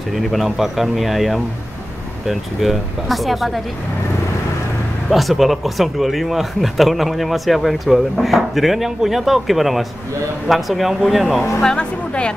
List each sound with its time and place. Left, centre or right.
0.1 s speech: centre
5.1 s speech: centre
11.6 s speech: centre